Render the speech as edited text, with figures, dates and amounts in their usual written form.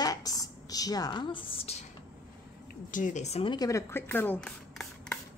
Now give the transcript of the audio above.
Let's just do this. I'm going to give it a quick little